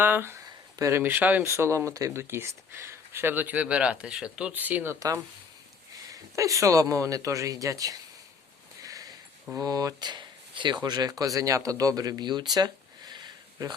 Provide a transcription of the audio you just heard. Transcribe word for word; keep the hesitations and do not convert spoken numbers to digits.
Перемішав їм солому та й будуть їсти. Ще будуть вибирати. Ще тут сіно, там. Та й солому вони теж їдять. Вот. Цих уже козенята добре б'ються. Вже.